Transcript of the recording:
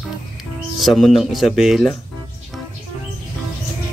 Samon ng Isabela.